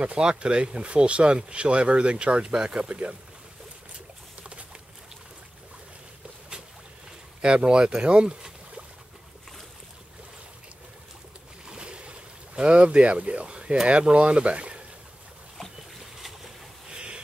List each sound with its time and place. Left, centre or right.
0.0 s speech: right
2.4 s speech: centre
4.4 s a sound: right
7.4 s speech: right
11.6 s boat: right
14.1 s speech: right
16.2 s boat: centre
16.9 s a sound: right